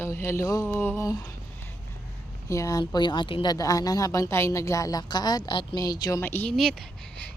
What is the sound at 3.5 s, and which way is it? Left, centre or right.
Speech, left.